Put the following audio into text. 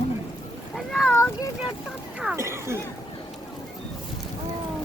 그래서 여기서 또 타.